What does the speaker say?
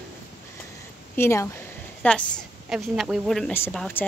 You know, that's everything that we wouldn't miss about it.